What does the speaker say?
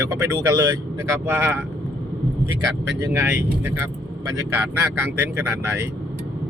ดี๋ยวก็ไปดูกันเลยนะครับว่า พิกัดเป็นยังไงนะครับ บรรยากาศหน้ากางเต็นท์ขนาดไหน